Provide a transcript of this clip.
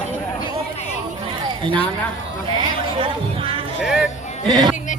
ไอ้น้ำนะ เอ๊ะ